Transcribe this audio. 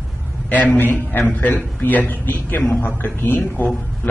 MA, MPhil, PhD के मुहक्किकीन को।